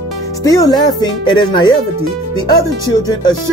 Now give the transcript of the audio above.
Still laughing at his naivety, the other children assured